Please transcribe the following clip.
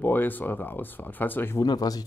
Boy ist eure Ausfahrt. Falls ihr euch wundert, was ich